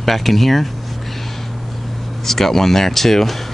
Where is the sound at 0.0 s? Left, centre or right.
Centre.